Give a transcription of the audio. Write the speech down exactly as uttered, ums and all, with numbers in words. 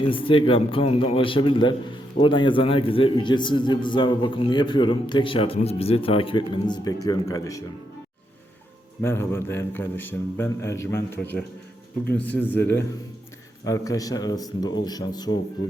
Instagram kanalından ulaşabilirler. Oradan yazan herkese ücretsiz yıldızname bakımını yapıyorum. Tek şartımız bizi takip etmenizi bekliyorum kardeşlerim. Merhaba değerli kardeşlerim, ben Ercüment Hoca. Bugün sizlere arkadaşlar arasında oluşan soğukluğu